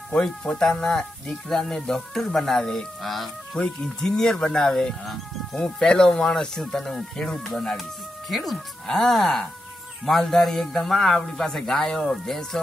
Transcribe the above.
કોઈ પોતાના દીકરાને ડોક્ટર બનાવે, કોઈક એન્જિનિયર બનાવે. હું પહેલો માણસ છું, તને હું ખેડૂત બનાવીશ. ખેડૂત? હા, માલધારી એકદમ. આ આપણી પાસે ગાયો, ભેંસો.